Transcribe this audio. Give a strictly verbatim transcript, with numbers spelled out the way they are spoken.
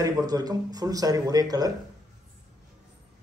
Sorry பொறுத்த வரைக்கும் full sorry ஒரே கலர்.